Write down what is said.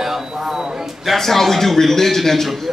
That's how we do religion and